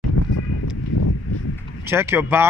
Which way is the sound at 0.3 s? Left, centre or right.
Left.